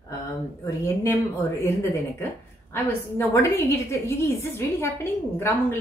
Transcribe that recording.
ஒரு எண்ணம் ஒரு இருந்தது எனக்கு. I was நான் உடனே Yuqi, "Yugi, is this really happening?" கிராமங்கள்.